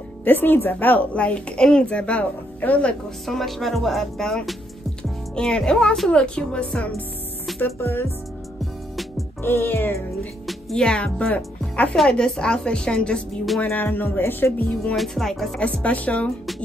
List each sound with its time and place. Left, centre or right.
0.2 s a woman's voice: left
3.3 s a woman's voice: centre
7.6 s music: left
9.4 s music: left
10.8 s a woman's voice: centre
11.9 s a woman's voice: centre
13.7 s music: left
15.0 s speech: centre
15.6 s a woman's voice: left